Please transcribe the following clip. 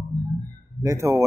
เลขโทร